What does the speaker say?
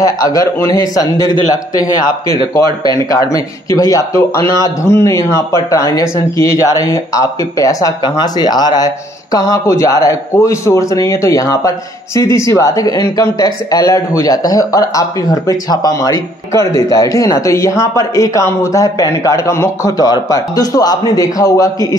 है। अगर उन्हें संदिग्ध लगते हैं आपके record pan card में कि भाई आप तो अनाधुन यहाँ पर ट्रांजैक्शन किए जा रहे हैं, आपके पैसा कहाँ से आ रहा है, कहाँ को जा रहा है, कोई सोर्स नहीं है, तो यहाँ पर सीधी सी बात है कि income tax alert हो जाता है और आपके घर पे छापामारी कर देता है, ठीक है ना। तो यहाँ पर एक काम होता है पैन कार्ड का मुख्य तौर पर। दोस्तों आपने देखा होगा कि